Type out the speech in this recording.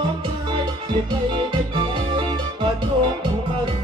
ងឆាយមានអីដេញលែងឲ្យគងពូបើ។